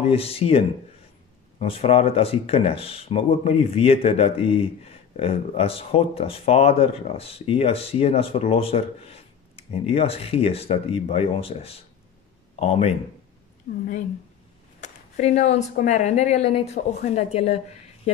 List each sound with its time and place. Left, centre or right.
0.1 s a woman's voice: left